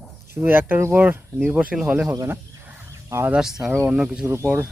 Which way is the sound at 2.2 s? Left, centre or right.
Right.